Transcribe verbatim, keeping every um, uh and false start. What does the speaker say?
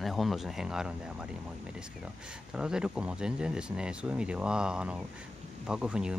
ね、本能寺の変があるんであまりにも有名ですけど、忠輝公も全然ですね、そういう意味ではあの幕府に。